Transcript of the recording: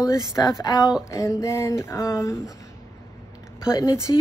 This stuff out and then putting it to